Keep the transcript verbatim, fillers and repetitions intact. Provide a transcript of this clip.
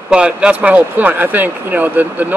But that's my whole point. I think, you know, the, the